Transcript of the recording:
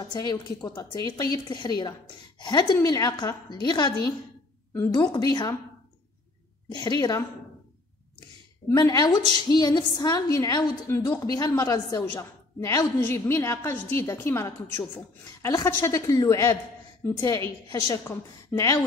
تاعي والكيكوطه تاعي. طيبت الحريره، هاد الملعقه اللي غادي ندوق بها الحريره ما نعاودش هي نفسها اللي نعاود ندوق بها المرة الزوجة، نعاود نجيب ملعقة جديدة كيما راكم تشوفوا، على خاطش هذاك اللعاب نتاعي حاشاكم نعاود.